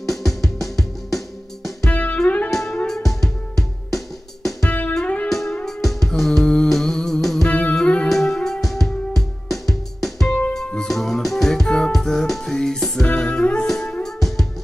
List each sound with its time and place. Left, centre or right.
0.0 s music: centre
1.9 s music: left
2.5 s music: centre
4.6 s music: left
5.7 s music: centre
7.4 s music: left
8.1 s music: centre
13.0 s music: left; by 14.4 s centre